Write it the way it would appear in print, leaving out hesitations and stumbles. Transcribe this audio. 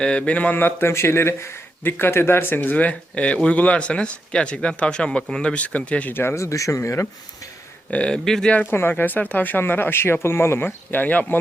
Benim anlattığım şeyleri dikkat ederseniz ve uygularsanız gerçekten tavşan bakımında bir sıkıntı yaşayacağınızı düşünmüyorum. Bir diğer konu arkadaşlar, tavşanlara aşı yapılmalı mı? Yani yapmalı.